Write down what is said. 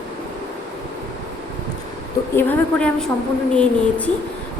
তো এভাবে করে আমি সম্পূর্ণ নিয়ে নিয়েছি।